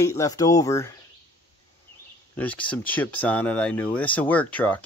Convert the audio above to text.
Left over. There's some chips on it, I knew. It's a work truck,